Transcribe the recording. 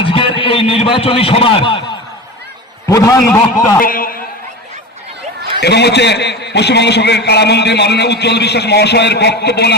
আজকের এই নির্বাচনী সভার প্রধান বক্তা এবং হচ্ছে পশ্চিমবঙ্গ সরকারের কারামন্ত্রী মাননীয় উজ্জ্বল বিশ্বাস মহাশয়ের বক্তব্য।